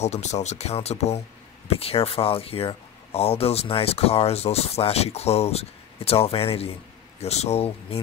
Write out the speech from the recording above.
Hold themselves accountable. Be careful out here. All those nice cars, those flashy clothes, it's all vanity. Your soul means